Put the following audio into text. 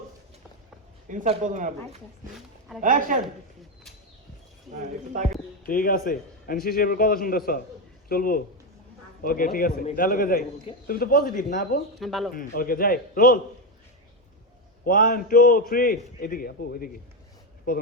Insert প্রথমে আপু। Action. হ্যাঁ, একটু ঠিক আছে। আমি শিশিরের কথা শুনতেছ, চলবো? ওকে, ঠিক আছে, ডায়লগে যাই। তুমি তো পজিটিভ না আপু? হ্যাঁ, ভালো। ওকে, যাই। রোল 1 2 3। এদিকে আপু, এদিকে।